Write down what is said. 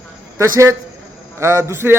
तसेच दुसरी.